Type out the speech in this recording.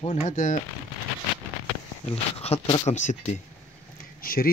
هون هذا الخط رقم 6 شريط.